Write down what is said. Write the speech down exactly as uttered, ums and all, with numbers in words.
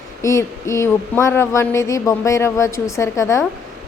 ఈ ఈ ఉప్మా రవ్వ అనేది బొంబాయి రవ్వ చూసారు కదా.